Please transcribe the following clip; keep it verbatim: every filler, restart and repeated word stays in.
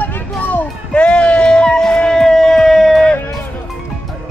Hey!